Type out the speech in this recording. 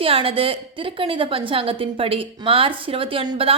ஆனது திருக்கணித பஞ்சாங்கத்தின்படி மார்ச் 29ஆம்.